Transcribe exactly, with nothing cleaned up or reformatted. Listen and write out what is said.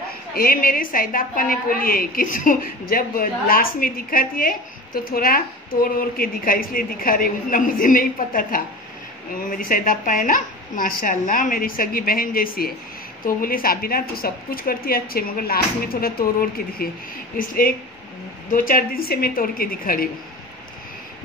ये मेरे सैदाप्पा ने बोली है कि तू जब लास्ट में दिखाती है तो थोड़ा तोड़ ओड़ के दिखा, इसलिए दिखा रही, उतना मुझे नहीं पता था। मेरी सैदाप्पा है ना, माशाल्लाह मेरी सगी बहन जैसी है, तो बोले साबिरा तू सब कुछ करती है अच्छे, मगर लास्ट में थोड़ा तोड़ ओड़ के दिखे, इसलिए दो चार दिन से मैं तोड़ के दिखा रही हूँ।